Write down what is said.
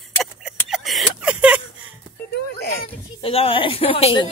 You doing that? It's all right.